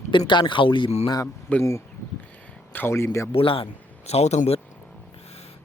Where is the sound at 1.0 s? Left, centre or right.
Left.